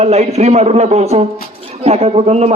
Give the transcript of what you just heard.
Light free ಮಾಡ್ರಲ್ಲ ಗೋನ್ಸು ಯಾಕಾಕ್ಬೇಕಂದ್ರೆ.